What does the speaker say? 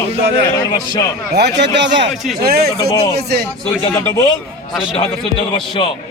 13,500। 14,000। 14,000 double, 14,000 double, 14,000, 14,500।